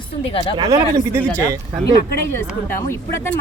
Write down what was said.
వస్తుంది కదా, రాజన్న కొంచెం కింద దించే. మేము అక్కడే చేసుకుంటాము. ఇప్పుడు అతను.